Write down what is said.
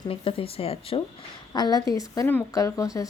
టెక్నిక్తో తీసేయచ్చు. అలా తీసుకొని ముక్కలు కోసేసి.